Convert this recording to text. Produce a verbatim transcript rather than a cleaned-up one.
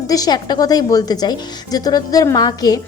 উদ্দেশ্যে একটা কথাই বলতে চাই যে তোরা তোদের মাকে।